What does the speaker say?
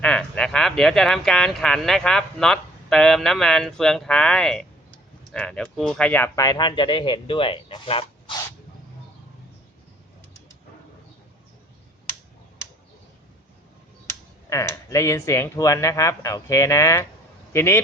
นะครับ เดี๋ยวจะทำการขันนะครับน็อตเติมน้ำมันเฟืองท้าย เดี๋ยวครูขยับไปท่านจะได้เห็นด้วยนะครับ ได้ยินเสียงทวนนะครับโอเคนะ ทีนี้